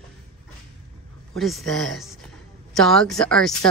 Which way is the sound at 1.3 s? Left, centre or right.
Centre.